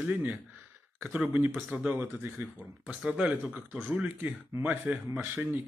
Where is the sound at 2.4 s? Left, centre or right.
Centre.